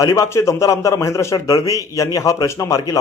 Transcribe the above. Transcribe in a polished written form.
अलिबागचे दमदार आमदार महेंद्र शेठ दळवी यांनी हा प्रश्न मार्गी.